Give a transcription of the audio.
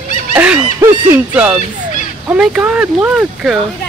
Ellison Tubbs. Oh my god, look!